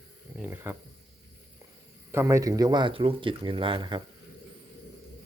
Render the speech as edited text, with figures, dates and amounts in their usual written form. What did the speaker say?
นี่นะครับ ทำไมถึงเรียกว่าธุรกิจเงินล้านนะครับ